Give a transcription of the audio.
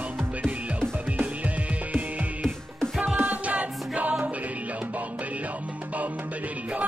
Come on, let's go.